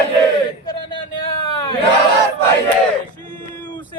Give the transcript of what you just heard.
शेतकऱ्यांना न्याय. शिवसेना.